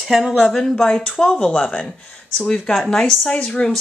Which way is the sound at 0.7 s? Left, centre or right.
Centre.